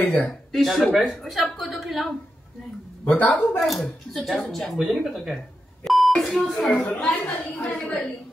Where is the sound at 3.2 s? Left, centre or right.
Left.